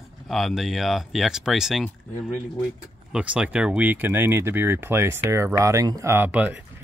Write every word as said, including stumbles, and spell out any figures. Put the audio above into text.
On the, uh, the X-bracing. They're really weak. Looks like they're weak and they need to be replaced. They are rotting, uh, but